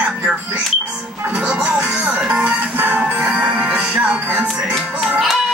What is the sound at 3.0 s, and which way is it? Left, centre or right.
Music, centre.